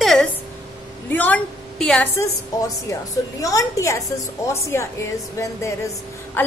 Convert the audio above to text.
Is Leontiasis ossea. So leontiasis ossea is when there is a